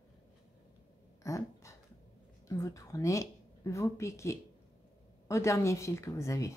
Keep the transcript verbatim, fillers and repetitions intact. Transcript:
Hop, vous tournez, vous piquez au dernier fil que vous avez.